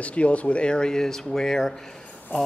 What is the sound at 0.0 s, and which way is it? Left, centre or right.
Speech, left.